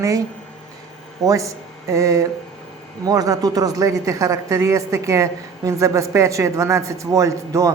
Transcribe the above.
Ось можна тут розглядіти характеристики. Він забезпечує 12 вольт до.